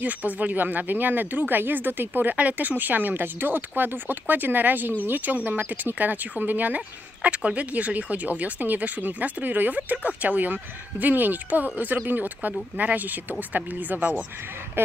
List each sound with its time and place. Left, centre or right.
0.0 s speech: right